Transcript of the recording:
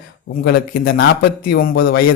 உங்களுக்கு இந்த 49 வயது.